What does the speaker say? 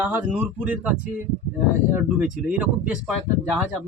জাহাজ নূরপুরের কাছে ডুবেছিল। এরকম বেশ কয়েকটা জাহাজ।